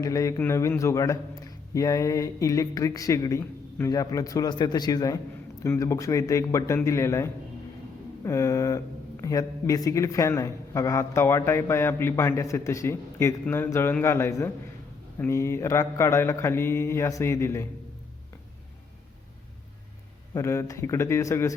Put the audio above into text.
एक नवीन जुगाड. ही आहे इलेक्ट्रिक शेगडी, म्हणजे आपलं चूल असते तशीच आहे. तुम्ही बघू शकता, इथं एक बटन दिलेलं आहे. ह्यात बेसिकली फॅन आहे बघा. हा तवा टाईप आहे, आपली भांडी असते तशी. एकनं जळण घालायचं आणि राख काढायला खाली हे असंही दिलं आहे. परत इकडं ते सगळं.